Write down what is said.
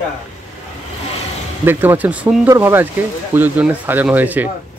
দেখতে পাচ্ছেন সুন্দরভাবে আজকে পুজোর জন্য সাজানো হয়েছে।